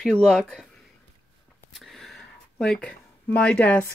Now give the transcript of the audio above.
If you look, like my desk